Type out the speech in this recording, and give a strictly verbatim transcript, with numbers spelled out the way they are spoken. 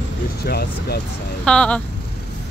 Ես չհասկացա։ Հա։